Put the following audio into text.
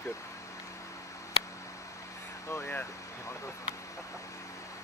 Good. Oh yeah. I'll go.